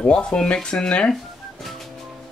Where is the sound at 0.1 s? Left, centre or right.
Left.